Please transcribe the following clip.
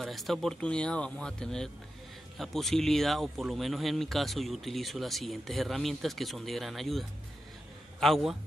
Para esta oportunidad vamos a tener la posibilidad, o por lo menos en mi caso yo utilizo las siguientes herramientas que son de gran ayuda. Agua.